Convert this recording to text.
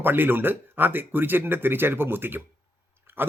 പള്ളിയിലുണ്ട്. ആ കുരിശിന്റെ തിരുച്ചെരുപ്പ് മുത്തിക്കും. അത്.